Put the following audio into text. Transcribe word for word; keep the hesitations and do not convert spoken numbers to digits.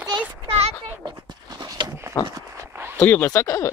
Tos Tokio Blesaka.